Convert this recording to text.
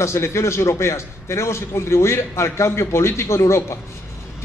Las elecciones europeas. Tenemos que contribuir al cambio político en Europa.